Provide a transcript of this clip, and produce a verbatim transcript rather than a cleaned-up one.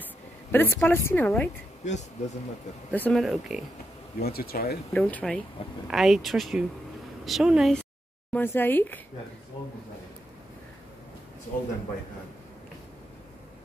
But it's Palestina, right? Yes, doesn't matter. Doesn't matter? Okay. You want to try it? Don't try. Okay. I trust you. So nice. Mosaic? Yeah, it's all mosaic. It's all done by hand.